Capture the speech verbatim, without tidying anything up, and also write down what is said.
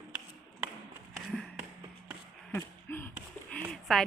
สาย